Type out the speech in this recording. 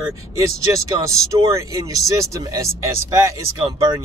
It's just going to store it in your system as fat. It's going to burn